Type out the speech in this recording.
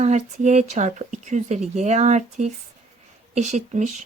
Artı y çarpı 2 üzeri y artı x eşitmiş.